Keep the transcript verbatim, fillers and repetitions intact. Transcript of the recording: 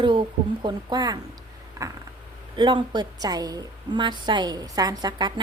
รูขุมขนกว้าง อลองเปิดใจมาใส่สารสกัด